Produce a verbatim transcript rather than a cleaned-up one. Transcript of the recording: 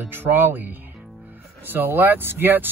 The trolley. So let's get